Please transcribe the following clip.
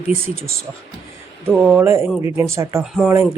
ABC ജ്യൂസോ. ഇത് ഓളെ ingredients ആട്ടോ, മോളെ.